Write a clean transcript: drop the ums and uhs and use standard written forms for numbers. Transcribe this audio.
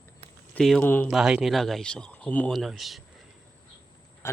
Ito yung bahay nila guys, oh, homeowners.